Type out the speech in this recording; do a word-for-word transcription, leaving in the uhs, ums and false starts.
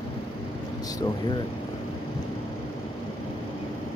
Still hear it.